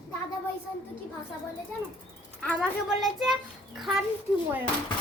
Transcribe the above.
দাদা ভাই সন্ত কি ভাষা বলে জানো? আমাকে বলেছে খান্তিময়।